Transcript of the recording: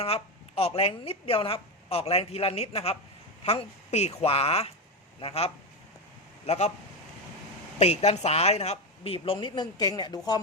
นะครับ ออกแรงนิดเดียวนะครับ ออกแรงทีละนิดนะครับ ทั้งปีกขวา นะครับ แล้วก็ ปีกด้านซ้ายนะครับ บีบลงนิดนึงเก่งเนี่ยดูข้อ